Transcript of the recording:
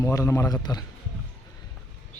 ಮೂವರನ್ನ ಮಾಡಕತ್ತಾರೆ.